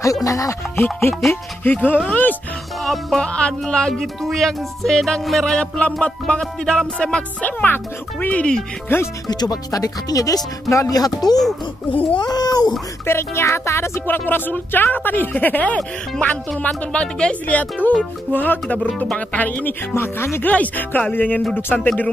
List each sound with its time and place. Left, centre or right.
0.0 s music: left
1.3 s speech: left
2.0 s music: left
2.8 s music: centre
7.6 s speech: left
8.8 s speech: left
9.3 s speech: left
12.2 s a child's voice: left
13.0 s speech: left
14.0 s speech: left
19.9 s speech: left
20.4 s speech: left
21.8 s music: centre